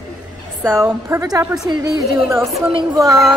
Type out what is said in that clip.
So perfect opportunity to do a little swimming vlog.